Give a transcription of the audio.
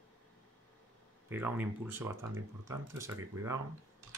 Pega un impulso bastante importante, o sea que cuidado.